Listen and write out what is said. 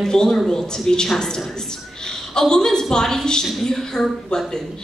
Vulnerable to be chastised. A woman's body should be her weapon.